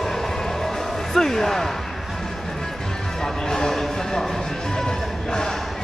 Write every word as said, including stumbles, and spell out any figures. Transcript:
水啦！